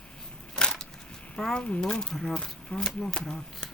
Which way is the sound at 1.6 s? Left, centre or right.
Left.